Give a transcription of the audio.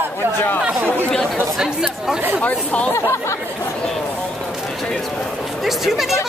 One job. There's too many of